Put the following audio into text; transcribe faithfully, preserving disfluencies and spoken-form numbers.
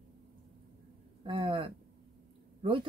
어, 로이터.